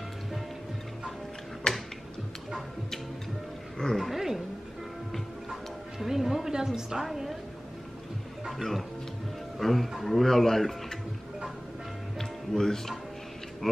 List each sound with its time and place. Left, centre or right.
1.7 s music: left
4.0 s speech: centre
5.9 s a woman's voice: centre
7.1 s speech: centre
9.6 s speech: centre
10.2 s speech: centre
12.2 s music: centre